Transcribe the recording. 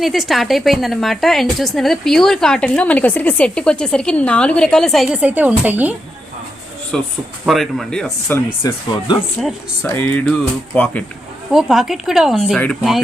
అయితే స్టార్ట్ అయిపోయింది అనమాట. అండ్ చూస్తున్నారు కదా, ప్యూర్ కాటన్ లో మనకి వచ్చేసరికి సెట్కి వచ్చేసరికి నాలుగు రకాల సైజెస్ అయితే ఉంటాయి. So super item అండి, అస్సలు మిస్ చేసుకోవద్దు. Sir. Side pocket. ఓ, pocket కూడా ఉంది. Side.